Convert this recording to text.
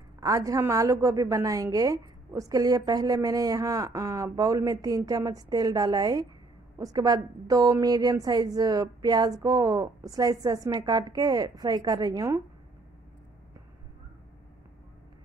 आज हम आलू गोभी बनाएंगे। उसके लिए पहले मैंने यहाँ बाउल में 3 चम्मच तेल डाला है। उसके बाद 2 मीडियम साइज़ प्याज को स्लाइसेस में काट के फ्राई कर रही हूँ।